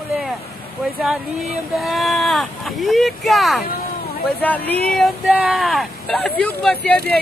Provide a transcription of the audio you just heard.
Mulher, coisa linda! Rica! Coisa linda! Brasil que você vê.